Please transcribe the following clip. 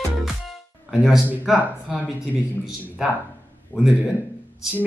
안녕하십니까? 서한BTV 김기주입니다. 오늘은 치매